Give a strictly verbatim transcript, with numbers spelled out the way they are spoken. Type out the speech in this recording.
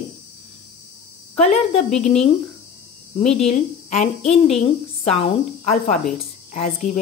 Color the beginning, middle and ending sound alphabets as given.